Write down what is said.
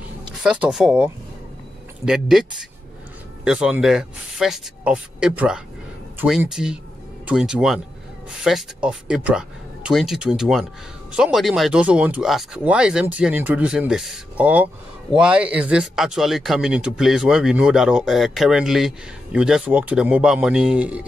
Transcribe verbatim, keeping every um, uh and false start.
First of all, the date is on the first of April twenty twenty-one. first of April twenty twenty-one. Somebody might also want to ask, why is M T N introducing this? Or why is this actually coming into place when we know that, uh, currently you just walk to the mobile money